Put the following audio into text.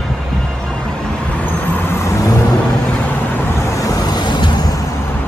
(no speech)